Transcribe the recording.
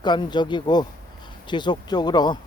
습관적이고 지속적으로.